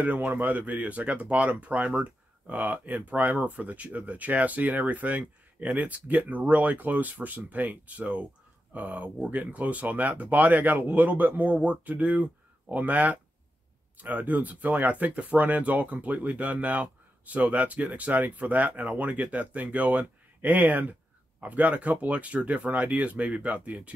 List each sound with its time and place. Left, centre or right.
0.0 s speech: right